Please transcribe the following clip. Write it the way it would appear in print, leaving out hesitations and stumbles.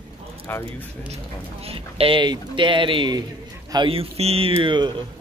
How you feel? Hey, daddy, how you feel?